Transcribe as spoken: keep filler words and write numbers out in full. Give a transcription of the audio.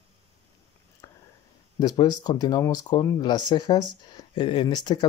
Después continuamos con las cejas. En este caso